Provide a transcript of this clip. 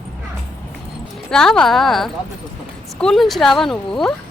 రావా స్కూల్ నుంచి? రావా నువ్వు?